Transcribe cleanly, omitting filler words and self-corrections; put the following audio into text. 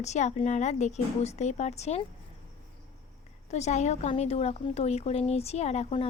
আপনারা দেখে বুঝতেই পারছেন। তো যাই হোক, আমি দু রকম তৈরি করে নিয়েছি। আর এখন।